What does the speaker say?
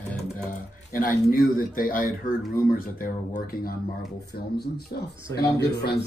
And I knew that I had heard rumors that they were working on Marvel films and stuff. So and I'm good friends.